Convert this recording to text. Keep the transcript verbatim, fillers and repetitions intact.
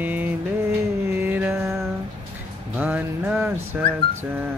मिलेर भन्न सक्छ।